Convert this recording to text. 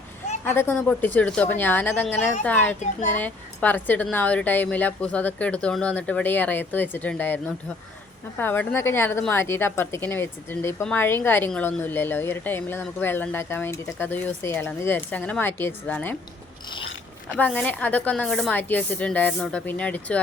അതൊക്കെ ഒന്ന് പൊട്ടിച്ചെടുത്തു. അപ്പോൾ ഞാനതങ്ങനെ താഴത്തേക്ക് ഇങ്ങനെ പറിച്ചിടുന്ന ആ ഒരു ടൈമിൽ അപ്പൂസ് അതൊക്കെ എടുത്തുകൊണ്ട് വന്നിട്ട് ഇവിടെ ഇറയത്ത് വെച്ചിട്ടുണ്ടായിരുന്നു കേട്ടോ. അപ്പോൾ അവിടെ നിന്നൊക്കെ ഞാനത് മാറ്റിയിട്ട് അപ്പുറത്തേക്ക് തന്നെ വെച്ചിട്ടുണ്ട്. ഇപ്പോൾ മഴയും കാര്യങ്ങളൊന്നും ഇല്ലല്ലോ. ഈ ഒരു ടൈമിൽ നമുക്ക് വെള്ളം ഉണ്ടാക്കാൻ വേണ്ടിയിട്ടൊക്കെ അത് യൂസ് ചെയ്യാമല്ലോ എന്ന് വിചാരിച്ച് അങ്ങനെ മാറ്റി വെച്ചതാണ്. അപ്പോൾ അങ്ങനെ അതൊക്കെ ഒന്ന് അങ്ങോട്ട് മാറ്റി വെച്ചിട്ടുണ്ടായിരുന്നു കേട്ടോ. പിന്നെ അടിച്ചു.